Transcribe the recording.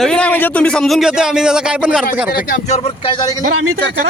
नवीन आहे म्हणजे तुम्ही समजून घेतोय आम्ही त्याचा काय पण अर्थ करतोय. आमच्याबरोबर काय झालं की बरं, आम्ही तर करा.